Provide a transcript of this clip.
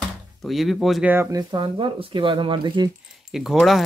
तो ये भी पहुंच गया अपने स्थान पर। उसके बाद हमारा देखिए ये घोड़ा है।